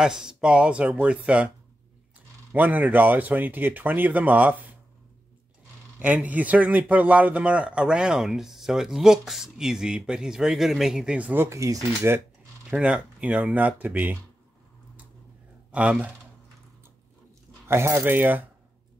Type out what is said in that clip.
Balls are worth $100, so I need to get 20 of them off. And he certainly put a lot of them around, so it looks easy, but he's very good at making things look easy that turn out, not to be. I have a